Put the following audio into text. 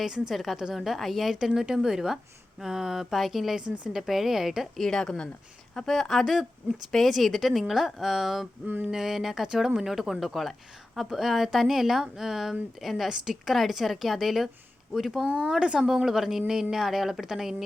Licence എടുക്കാത്തത് കൊണ്ട് 5850 രൂപ പാക്കിംഗ് ലൈസൻസിന്റെ പിഴയായിട്ട് ഈടാക്കുന്നെന്ന്. അപ്പോൾ അത് പേ ചെയ്തിട്ട് നിങ്ങൾ പിന്നെ കച്ചവടം മുന്നോട്ട് കൊണ്ടുപോയിക്കോളാൻ. അപ്പോൾ തന്നെയല്ല, എന്താ സ്റ്റിക്കർ അടിച്ചിറക്കി അതിൽ ഒരുപാട് സംഭവങ്ങൾ പറഞ്ഞു, ഇന്ന ഇന്ന അടയാളപ്പെടുത്തണം, ഇന്ന.